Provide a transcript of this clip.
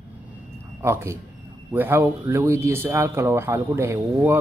Okay, waxa la weydiiyey su-aal kale, waxaa lagu dhahay.